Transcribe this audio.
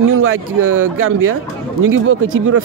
Ñun waa Gambia ñu ngi bokk ci bureau.